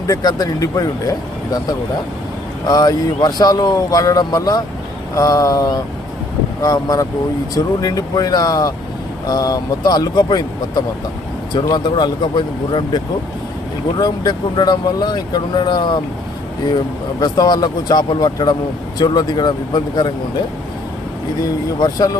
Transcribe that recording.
Deck అంతా నిండిపోయి ఉండే ఇదంతా కూడా. ఈ వర్షాలు పడడం వల్ల మనకు ఈ చెరువు నిండిపోయిన మొత్తం అల్లుకపోయింది. మొత్తం అంతా చెరువు అంతా కూడా అల్లుకపోయింది గుర్రం డెక్కు. ఈ గుర్రం డెక్కు ఉండడం వల్ల ఇక్కడ ఉన్న ఈ బెస్త వాళ్లకు చేపలు పట్టడము, చెరువులో దిగడం ఇబ్బందికరంగా ఉండే. ఇది ఈ వర్షాలు.